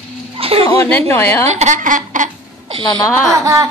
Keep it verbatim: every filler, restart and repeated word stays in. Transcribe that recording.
Ôn đến rồi á. Là nó.